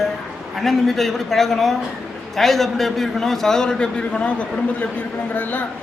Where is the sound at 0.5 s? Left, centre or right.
Centre.